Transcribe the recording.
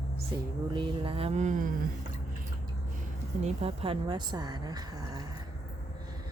ศรีบุรีรัมย์ อันนี้พระพันวษานะคะ